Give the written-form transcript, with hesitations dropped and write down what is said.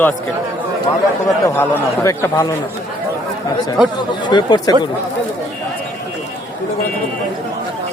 আজকে? বাজার খুব একটা ভালো না। খুব একটা ভালো না। আচ্ছা, শুয়ে পড়ছে গরু।